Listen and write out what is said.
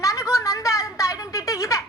ನನಗೂ ನಂದೇ ಆದಂತ ಐಡೆಂಟಿಟಿ ಇದೆ.